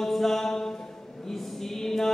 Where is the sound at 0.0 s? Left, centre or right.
Centre.